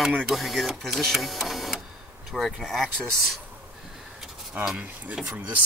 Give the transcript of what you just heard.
I'm going to go ahead and get it in position to where I can access it from this